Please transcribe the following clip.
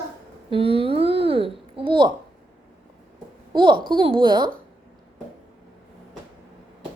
우와. 우와, 그건 뭐야?